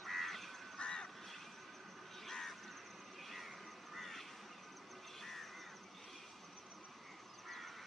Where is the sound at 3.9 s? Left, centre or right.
Centre.